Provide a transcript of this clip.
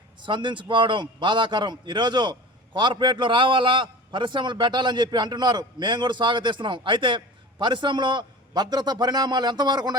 స్పందించకపోవడం బాధాకరం. ఈరోజు కార్పొరేట్లు రావాలా, పరిశ్రమలు పెట్టాలని చెప్పి అంటున్నారు. మేము కూడా స్వాగతిస్తున్నాం. అయితే పరిశ్రమలో భద్రత పరిణామాలు ఎంతవరకు ఉన్నాయి?